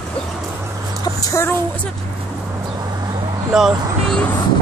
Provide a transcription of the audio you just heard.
Turtle, is it? No.